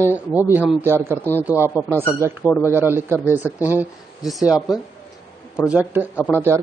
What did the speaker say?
वो भी हम तैयार करते हैं। तो आप अपना सब्जेक्ट कोड वगैरह लिख कर भेज सकते हैं, जिससे आप प्रोजेक्ट अपना तैयार।